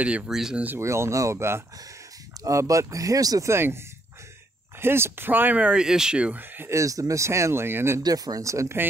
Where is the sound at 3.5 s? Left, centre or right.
Right.